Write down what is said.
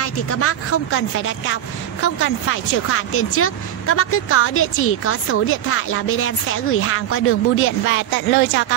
Thì các bác không cần phải đặt cọc, không cần phải chuyển khoản tiền trước. Các bác cứ có địa chỉ, có số điện thoại là bên em sẽ gửi hàng qua đường bưu điện về tận nơi cho các.